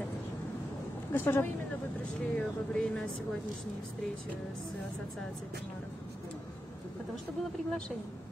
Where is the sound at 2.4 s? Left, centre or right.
Centre.